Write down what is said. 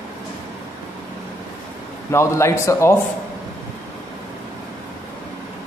Now the lights are off.